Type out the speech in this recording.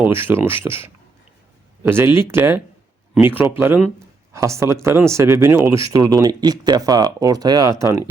Oluşturmuştur. Özellikle mikropların hastalıkların sebebini oluşturduğunu ilk defa ortaya atan.